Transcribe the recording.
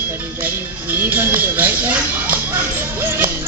Ready, ready, weave under the right leg. And